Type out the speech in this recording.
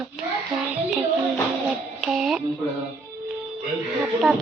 ತಗೊಂಡು ಹೋಗುತ್ತೆ. ಅಪ್ಪ.